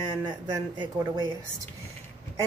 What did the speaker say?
then it go to waste.